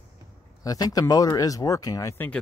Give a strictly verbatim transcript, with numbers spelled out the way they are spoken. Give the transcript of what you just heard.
I think the motor is working. I think it.